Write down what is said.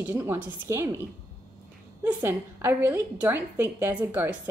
Didn't want to scare me. "Listen, I really don't think there's a ghost,"